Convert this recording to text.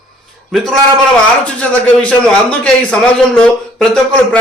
మిత్రులారా, మనం ఆలోచించదగ్గ విషయము. అందుకే ఈ సమాజంలో ప్రతి ఒక్కరు.